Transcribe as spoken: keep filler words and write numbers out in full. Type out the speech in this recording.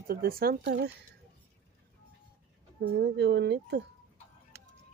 De Santa, ¿ves? Ah, qué bonito.